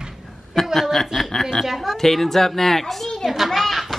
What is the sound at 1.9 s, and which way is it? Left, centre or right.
A child's voice, centre.